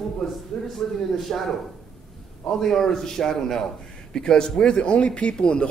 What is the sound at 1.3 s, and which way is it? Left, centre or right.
A man's voice, centre.